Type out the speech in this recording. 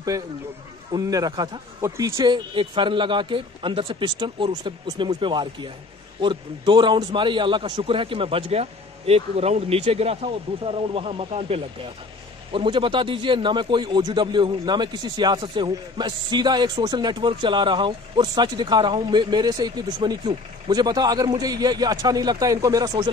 पे उनने रखा था और पीछे एक फेरन लगा के अंदर से पिस्टन और उसने मुझ पे वार किया है और 2 राउंड्स मारे। ये अल्लाह का शुक्र है कि मैं बच गया। एक राउंड नीचे गिरा था और दूसरा राउंड वहाँ मकान पे लग गया था। और मुझे बता दीजिए, ना मैं कोई OGW हूँ, ना मैं किसी सियासत से हूँ, मैं सीधा एक सोशल नेटवर्क चला रहा हूँ और सच दिखा रहा हूँ। मेरे से इतनी दुश्मनी क्यों? मुझे बता, अगर मुझे ये अच्छा नहीं लगता इनको मेरा सोशल।